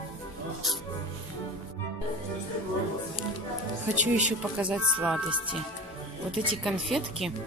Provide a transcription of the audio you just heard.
Хочу еще показать сладости. Вот эти конфетки.